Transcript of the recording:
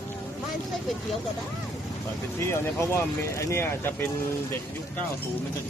ไม่ใช่ก๋วยเตี๋ยวก็ได้ ไปเที่ยวเนี่ยเพราะว่ามีไอเนี่ยจะเป็นเด็กยุค 90 มันจะ